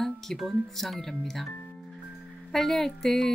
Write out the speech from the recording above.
기본 구성이랍니다. 빨래할 때